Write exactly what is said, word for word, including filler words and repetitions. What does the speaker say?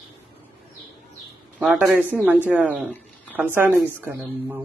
Water వేసి మంచిగా కలసానే తీసుకోవాలి.